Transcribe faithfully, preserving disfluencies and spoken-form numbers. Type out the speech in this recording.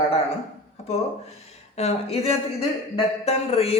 കാർഡാണ്. അപ്പോൾ ഇതിനകത്ത് ഇത് death and re.